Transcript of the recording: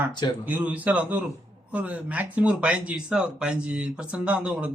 சரி. 20 விசால வந்து ஒரு ஒரு மேக்ஸிமம் ஒரு 15 விசா, ஒரு 15% தான் வந்து உங்களுக்கு.